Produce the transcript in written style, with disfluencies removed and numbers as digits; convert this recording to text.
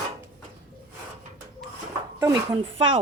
ต้องมีคนเฝ้า